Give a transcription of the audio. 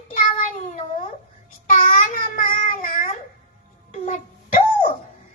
ವನ್ನು ಸ್ಥಾನಮಾನ ಮತ್ತು.